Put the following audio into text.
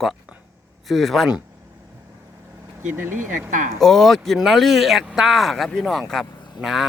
ก็ ซื้อพันธุ์ กินนารีแอกตา โอ้กินนารีแอกตาครับพี่น้องครับนะ